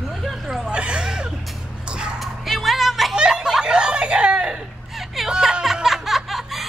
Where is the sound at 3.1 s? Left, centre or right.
Centre.